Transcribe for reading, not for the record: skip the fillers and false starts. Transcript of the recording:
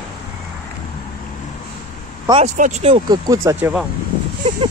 Hai să faci tu o căcuță ceva.